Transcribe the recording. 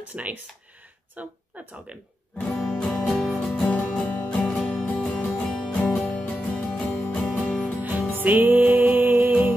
That's nice. So that's all good. Sing.